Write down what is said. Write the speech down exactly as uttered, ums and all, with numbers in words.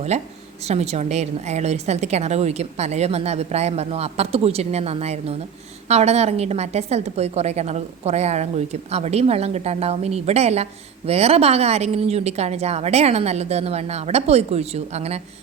ശ്രമിച്ചുകൊണ്ടേയിരുന്നു. അയാൾ ഒരു സ്ഥലത്ത് കിണർ കുഴിക്കും, പലരും വന്ന് അഭിപ്രായം പറഞ്ഞു അപ്പുറത്ത് കുഴിച്ചിരുന്നാൽ നന്നായിരുന്നു എന്ന്. അവിടെ നിന്ന് ഇറങ്ങിയിട്ട് മറ്റേ സ്ഥലത്ത് പോയി കുറേ കിണർ കുറേ ആഴം കുഴിക്കും, അവിടെയും വെള്ളം കിട്ടാണ്ടാവും. ഇനി ഇവിടെയല്ല വേറെ ഭാഗം ആരെങ്കിലും ചൂണ്ടിക്കാണിച്ചാൽ അവിടെയാണ് നല്ലതെന്ന് പറഞ്ഞാൽ അവിടെ പോയി കുഴിച്ചു. അങ്ങനെ.